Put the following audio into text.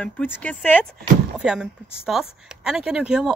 Mijn poetskist zit. Of ja, mijn poetstas. En ik heb die ook helemaal